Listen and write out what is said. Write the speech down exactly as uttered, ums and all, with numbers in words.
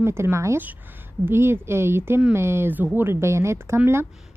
المعاش بيتم ظهور البيانات كاملة.